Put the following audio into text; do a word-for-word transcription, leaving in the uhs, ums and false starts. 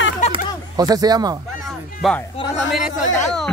José se llama. Vaya. Con razón viene soldado.